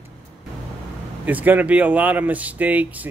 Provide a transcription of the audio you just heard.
There's going to be a lot of mistakes.